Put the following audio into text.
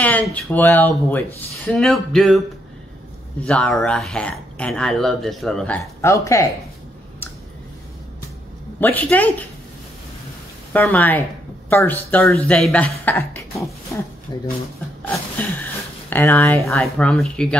And 12 with Snoop Doop Zara hat. And I love this little hat. Okay. What you think for my first Thursday back? I don't. And I promised you guys.